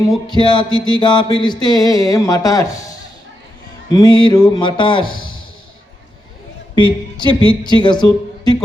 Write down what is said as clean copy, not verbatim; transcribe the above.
ముఖ్య అతిథిగా పిలిస్తే మటాష్, మీరు మటాష్. పిచ్చి పిచ్చిగా సుత్తి.